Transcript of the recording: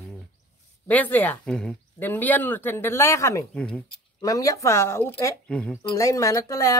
BCA den mbiyan no ten, den layaxame mam ya fa up e um leyin mana te leya.